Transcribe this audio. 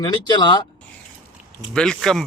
நினைக்கலாம். Welcome.